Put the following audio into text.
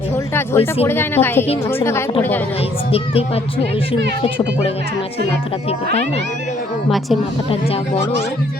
ঐশীর মুখটা থেকেই মাছের মাথাটা বড় গাইস, দেখতেই পাচ্ছ ঐশীর মুখটা ছোট পড়ে গেছে মাছের মাথাটা থেকে, তাই না? মাছের মাথাটা যা বড়।